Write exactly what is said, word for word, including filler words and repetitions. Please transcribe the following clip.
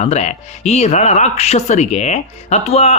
ಅಂದ್ರೆ ಈ ರಣರಾಕ್ಷಸರಿಗೆ ಅಥವಾ.